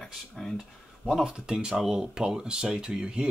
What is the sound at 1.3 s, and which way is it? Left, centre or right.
Speech, centre.